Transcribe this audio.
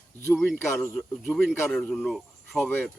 জুবিন কারের জন্য সবের।